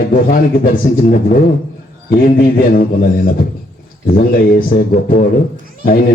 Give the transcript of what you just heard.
గృహానికి దర్శించినప్పుడు ఏంది ఇది అని అనుకున్నాను నేను అప్పుడు. నిజంగా యేసయ్య గొప్పవాడు. ఆయన.